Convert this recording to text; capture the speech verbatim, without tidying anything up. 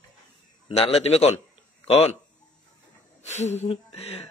ណាត់លើទីមើលកូនកូន។